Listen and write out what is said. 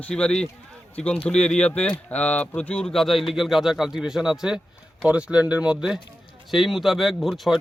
বংশীবাড়ি চিকনথলি এরিয়াতে প্রচুর গাঁজা, ইলিগেল গাঁজা কাল্টিভেশন আছে ফরেস্ট ল্যান্ডের মধ্যে। সেই মোতাবেক ভোর 6।